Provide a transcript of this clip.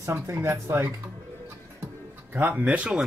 Something that's like got Michelin.